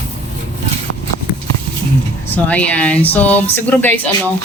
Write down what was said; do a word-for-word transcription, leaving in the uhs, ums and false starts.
So, ayan. So, siguro guys, ano,